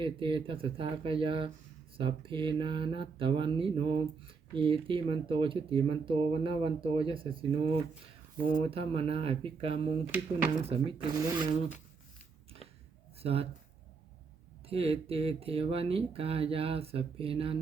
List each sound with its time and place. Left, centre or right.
0.0 s speech: right
8.7 s speech: right
13.2 s speech: right
14.7 s speech: right